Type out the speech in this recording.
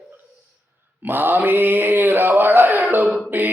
மாமீரவள எழுப்பி.